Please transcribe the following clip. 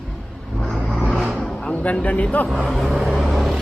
Ang ganda nito.